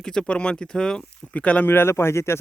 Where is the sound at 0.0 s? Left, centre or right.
Centre.